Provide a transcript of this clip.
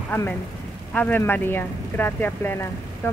Amen. Ave Maria, gratia plena,